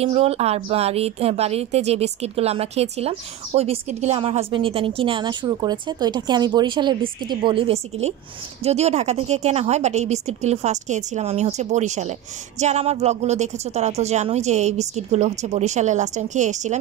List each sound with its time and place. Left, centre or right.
0.0 s a woman's voice: right